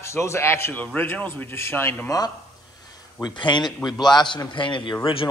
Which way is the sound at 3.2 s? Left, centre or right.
Left.